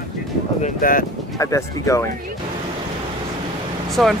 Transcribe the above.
Other than that, I best be going. So